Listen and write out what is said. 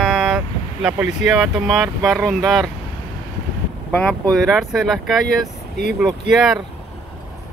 La policía va a tomar, va a rondar, van a apoderarse de las calles y bloquear.